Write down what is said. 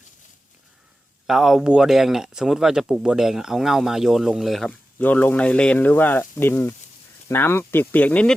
เราเอาบัวแดงเนี่ยสมมุติว่าจะปลูกบัวแดงเอาเง่ามาโยนลงเลยครับ โยนลงในเลนหรือว่าดิน น้ำเปียกๆนิดๆ